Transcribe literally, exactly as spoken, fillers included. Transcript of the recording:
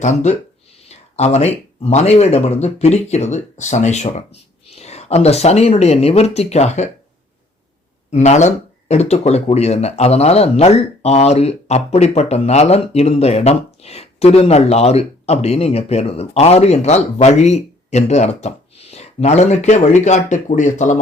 தந்து அவனை மனைவியிடமிருந்து பிரிக்கிறது சனீஸ்வரன். அந்த சனியினுடைய நிவர்த்திக்காக நலன் எடுத்துக்கொள்ளக்கூடியது என்ன? அதனால் நல் ஆறு, அப்படிப்பட்ட நலன் இருந்த இடம் திருநள்ளாறு அப்படின்னு இங்கே பேர். ஆறு என்றால் வழி என்று அர்த்தம். நலனுக்கே வழிகாட்டக்கூடிய தலமாக.